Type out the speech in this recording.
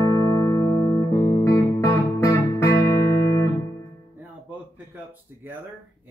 Now both pickups together.